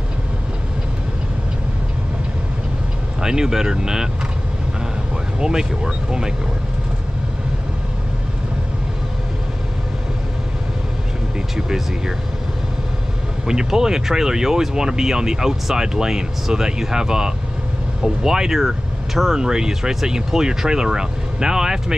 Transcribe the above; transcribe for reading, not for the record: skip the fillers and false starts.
I knew better than that. Ah, boy, we'll make it work. We'll make it work. Shouldn't be too busy here. When you're pulling a trailer, you always want to be on the outside lane so that you have a wider turn radius, right? So that you can pull your trailer around. Now I have to make